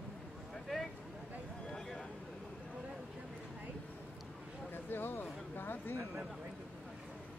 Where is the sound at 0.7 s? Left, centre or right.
Centre.